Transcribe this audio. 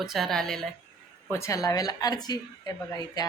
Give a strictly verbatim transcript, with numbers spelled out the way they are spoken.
पोछा आलेला आहे, पोछा लावायला आरची. हे बघा इथे.